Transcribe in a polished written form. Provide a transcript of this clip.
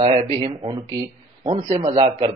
है, बिहिम उनकी, उनसे मजाक करता।